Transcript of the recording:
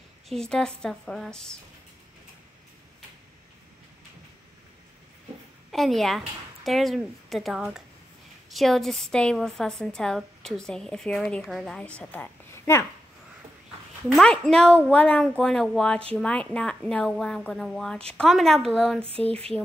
She does stuff for us. And yeah, there's the dog. She'll just stay with us until Tuesday, if you already heard I said that. Now, you might know what I'm going to watch. You might not know what I'm going to watch. Comment down below and see if you